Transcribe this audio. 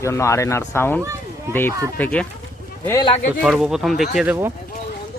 জন্য RNR sound Deipur থেকে। তো সর্বপ্রথম দেখিয়ে দেবো।